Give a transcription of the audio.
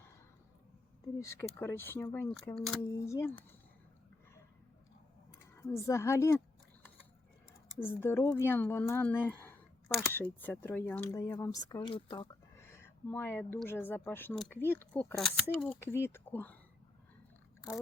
Трішки коричневеньке в неї є. Взагалі, здоров'ям вона не пашиться, троянда, я вам скажу так. Має дуже запашну квітку, красиву квітку.